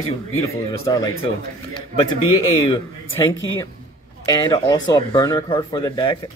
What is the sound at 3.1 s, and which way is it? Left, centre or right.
Speech, left.